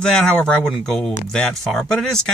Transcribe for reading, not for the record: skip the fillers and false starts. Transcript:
That, however, I wouldn't go that far, but it is kind